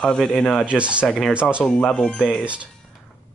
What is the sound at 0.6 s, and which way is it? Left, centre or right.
Speech, right.